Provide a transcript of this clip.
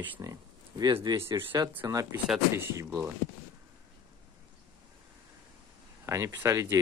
Вес 260, цена 50 тысяч была. Они писали 9.